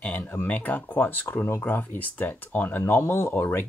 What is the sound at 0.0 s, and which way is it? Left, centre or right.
Speech, left.